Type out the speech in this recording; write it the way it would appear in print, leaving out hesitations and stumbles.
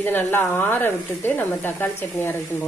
இது நல்லா ஆற விட்டுட்டு நம்ம தக்காளி சட்னி அரைக்கும்.